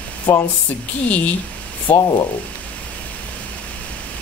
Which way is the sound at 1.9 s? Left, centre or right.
Left.